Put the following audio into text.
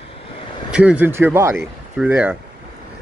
Tunes into your body through there.